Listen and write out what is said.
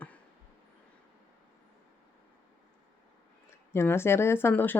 ഞങ്ങൾ ചെറിയ സന്തോഷം.